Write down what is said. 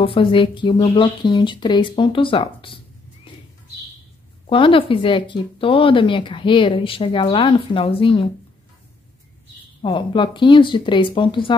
Vou fazer aqui o meu bloquinho de 3 pontos altos. Quando eu fizer aqui toda a minha carreira e chegar lá no finalzinho, ó, bloquinhos de 3 pontos